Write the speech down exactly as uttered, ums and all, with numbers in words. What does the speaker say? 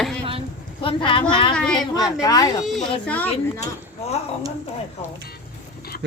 คนถามหา ให้พร้อมแบบนี้ซ้อมเนาะ เอาเงินไปให้เขา